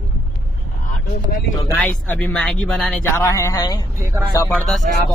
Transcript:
तो गाइस अभी मैगी बनाने जा रहे हैं, जबरदस्त।